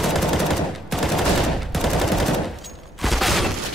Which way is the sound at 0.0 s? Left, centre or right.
Centre.